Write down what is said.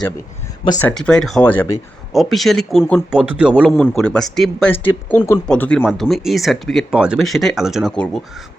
যাবে বা সার্টিফাইড হওয়া যাবে, অফিসিয়ালি কোন কোন পদ্ধতি অবলম্বন করে বা step by step কোন কোন পদ্ধতির মাধ্যমে এই সার্টিফিকেট পাওয়া যাবে সেটাই আলোচনা করব।